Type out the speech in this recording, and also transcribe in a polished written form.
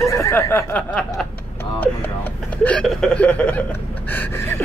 啊，靠腰。